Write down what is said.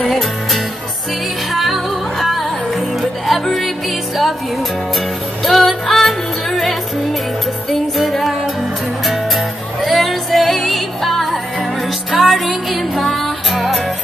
See how I leave with every piece of you. Don't underestimate the things that I will do. There's a fire starting in my heart.